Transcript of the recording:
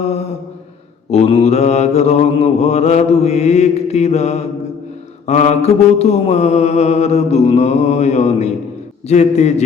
অনুরাগ রং ভরা দু একটি দাগ আঁকবো তোমার দুনয়নে যেতে।